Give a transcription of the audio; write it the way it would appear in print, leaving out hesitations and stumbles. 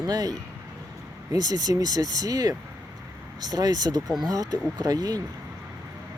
Неї. Він всі ці місяці старається допомагати Україні.